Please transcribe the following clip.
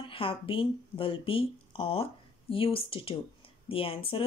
Have been, will be, or used to. The answer